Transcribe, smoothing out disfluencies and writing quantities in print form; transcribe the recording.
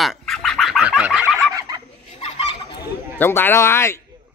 Trọng tài đâu rồi?